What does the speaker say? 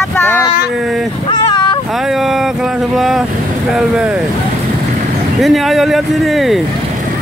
Pagi. Ayo kelas 11 PLB. Ini ayo lihat sini.